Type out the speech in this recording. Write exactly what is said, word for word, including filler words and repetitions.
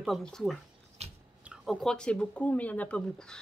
Pas beaucoup, hein. On croit que c'est beaucoup, mais il n'y en a pas beaucoup.